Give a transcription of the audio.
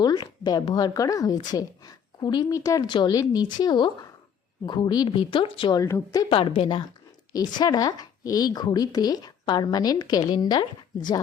Gold ব্যবহার করা হয়েছে। 20 মিটার জলের নিচেও ঘড়ির ভিতর জল ঢুকতে পারবে না। এছাড়া এই ঘড়িতে পার্মানেন্ট ক্যালেন্ডার যা।